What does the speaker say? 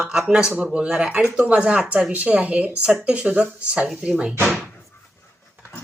आपणासमोर बोलणार आहे आणि तो माझा आजचा विषय आहे सत्यशोधक सावित्रीमाई.